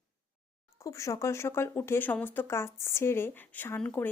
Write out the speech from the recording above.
খুব সকাল সকাল উঠে সমস্ত কাজ সেরে স্নান করে।